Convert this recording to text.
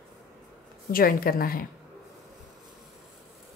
Join करना है।